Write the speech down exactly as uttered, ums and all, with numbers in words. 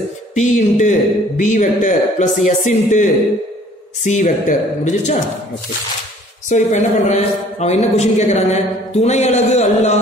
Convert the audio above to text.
T into B vector plus S into C vector. முடிஞ்சிருச்சா? Okay. So இப்போ என்ன பண்றேன்? அவன் என்ன கொஸ்டின் கேட்குறாங்க? துணை அலகு அல்ல.